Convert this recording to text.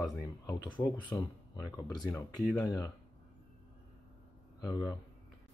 Raznim autofokusom, on je kao brzina ukidanja. Evo ga.